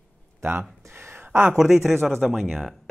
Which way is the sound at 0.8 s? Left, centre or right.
Right.